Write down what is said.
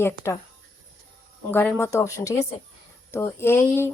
একটা ঘরের মতো অপশন, ঠিক আছে। তো এই